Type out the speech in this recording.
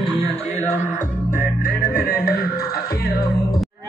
अकेला हूँ मैं ट्रेन में नहीं अकेला हूँ।